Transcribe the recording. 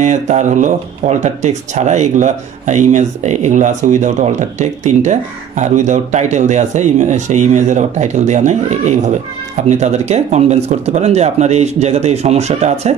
তার হলো alter text ছাড়া এগুলো ইমেজ এগুলো আছে, without alter text তিনটে, আর উইদাউট টাইটেল দেওয়া আছে, সেই ইমেজের আবার টাইটেল দেওয়া নেই। এইভাবে আপনি তাদেরকে কনভিন্স করতে পারেন যে আপনার এই জায়গাতে এই সমস্যাটা আছে।